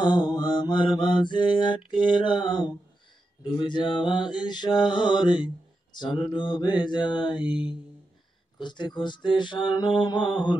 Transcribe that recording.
আমার মাঝে আটকে রও, ডুবে যাওয়া এই শহরে চলো ডুবে যাই। খুঁজতে খুঁজতে স্বর্ণমহল।